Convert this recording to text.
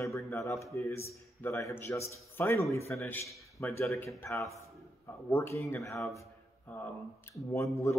I bring that up is that I have just finally finished my Dedicant path working and have one little